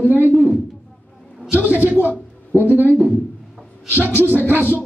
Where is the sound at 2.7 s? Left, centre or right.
Right.